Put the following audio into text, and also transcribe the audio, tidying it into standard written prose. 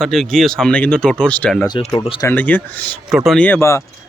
গিয়ে সামনে কিন্তু টোটোর স্ট্যান্ড আছে, টোটো স্ট্যান্ডে গিয়ে টোটো নিয়ে বা